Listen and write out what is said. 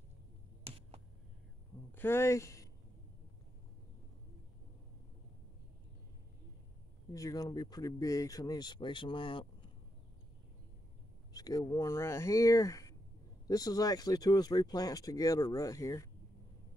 Okay. These are going to be pretty big, so I need to space them out. Let's go one right here. This is actually 2 or 3 plants together right here.